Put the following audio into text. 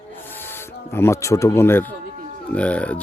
আমার ছোট বোনের।